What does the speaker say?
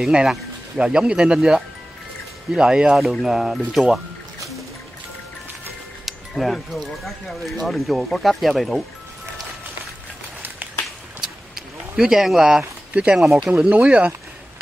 Này nè, rồi giống như Tây Ninh vậy đó. Với lại đường chùa. Nè. Đó, đường chùa có cáp treo đầy đủ. Chúa Trang là một trong đỉnh núi.